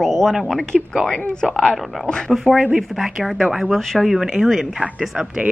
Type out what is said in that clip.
Roll and I want to keep going, so I don't know. Before I leave the backyard though, I will show you an alien cactus update.